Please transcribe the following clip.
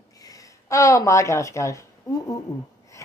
Oh my gosh, guys. Ooh, ooh, ooh.